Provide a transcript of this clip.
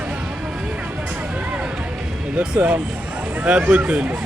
দেখছো এখন হ্যাঁ বইতে হইলো।